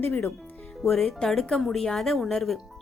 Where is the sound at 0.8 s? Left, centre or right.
Centre.